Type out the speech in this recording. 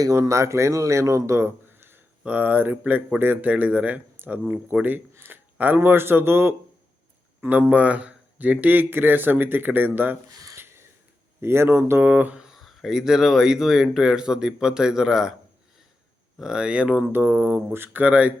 ಒಂದು ನಾಲ್ಕು ಲೈನಲ್ಲಿ ಏನೋ ಒಂದು ರಿಪ್ಲೈ ಕೊಡಿ ಅಂತ ಹೇಳಿದ್ದಾರೆ, ಅದನ್ನು ಕೊಡಿ. ಆಲ್ಮೋಸ್ಟ್ ಅದು ನಮ್ಮ ಜಂಟಿ ಕ್ರಿಯಾ ಸಮಿತಿ ಕಡೆಯಿಂದ ಏನೊಂದು 5/8/2025ರ ಏನೊಂದು ಮುಷ್ಕರ ಇತ್ತು.